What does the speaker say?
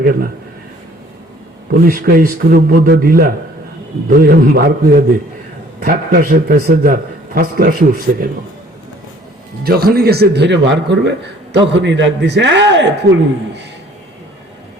না। পুলিশ কয় স্কুলের বোধ ঢিলা, ধরে বার করে দে। থার্ড ক্লাসের প্যাসেঞ্জার ফার্স্ট ক্লাসে উঠছে কেন? যখনই গেছে ধরে বার করবে, তখনই ডাক দিছে, পুলিশ।